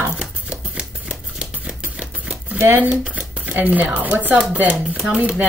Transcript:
Then and now. What's up then? Tell me then.